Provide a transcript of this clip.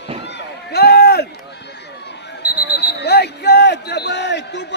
Cal! Băi, cătă, băi, tu.